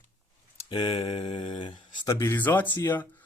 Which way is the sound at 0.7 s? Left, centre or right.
Left.